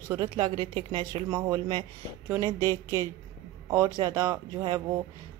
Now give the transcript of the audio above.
खूबसूरत लग रहे थे एक नेचुरल माहौल में कि उन्हें देख के और ज़्यादा जो है वो।